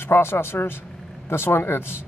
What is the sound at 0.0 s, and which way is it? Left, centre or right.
Speech, left.